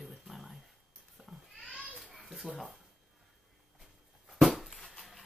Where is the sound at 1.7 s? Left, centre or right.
Right.